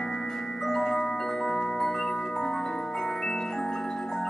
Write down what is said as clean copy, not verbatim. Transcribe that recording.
(no speech)